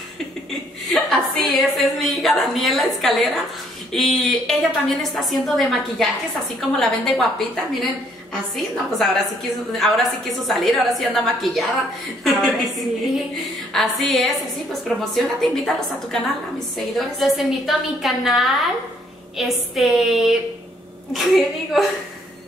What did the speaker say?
Así es, es mi hija Daniela Escalera. Y ella también está haciendo de maquillajes, así como la ven de guapita, miren, así, no, pues ahora sí quiso salir, ahora sí anda maquillada. Ahora sí. Así es, así, pues promocionate, invítalos a tu canal, a mis seguidores. Los invito a mi canal, ¿qué digo?